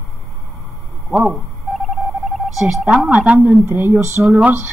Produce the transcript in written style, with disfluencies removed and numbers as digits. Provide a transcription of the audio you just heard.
Wow. Se están matando entre ellos solos.